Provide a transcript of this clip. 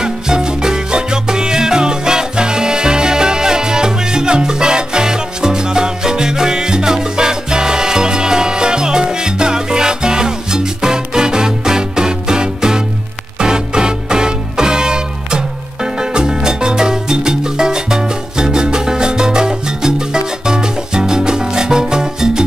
Pues contigo yo quiero gozar, que dame tu vida un poquito. Anda, dame negrita un besito con tu dulce boquita, mi amor.